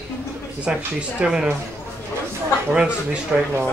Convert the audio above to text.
It's actually still in a relatively straight line.